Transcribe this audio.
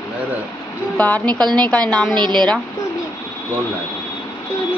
बाहर निकलने का नाम नहीं ले रहा। कौन लाया?